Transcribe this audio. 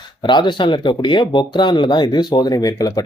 ராஜஸ்தான்ல இருக்கக்கூடிய பொக்ரான்ல தான் இது சோதனை மேற்கொள்ளப்பட்டது.